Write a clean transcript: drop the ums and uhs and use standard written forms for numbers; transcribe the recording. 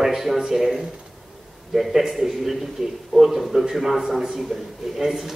Correction sereine des textes juridiques et autres documents sensibles et ainsi.